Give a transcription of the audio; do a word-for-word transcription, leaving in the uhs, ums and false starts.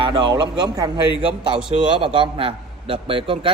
Đồ lắm, gốm Khang Hy, gốm tàu xưa á bà con nè. Đặc biệt có một cái.